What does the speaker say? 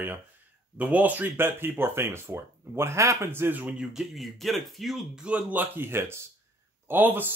The WallStreetBet people are famous for it. What happens is when you get a few good lucky hits, all of a